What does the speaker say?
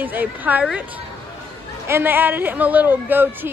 He's a pirate, and they added him a little goatee.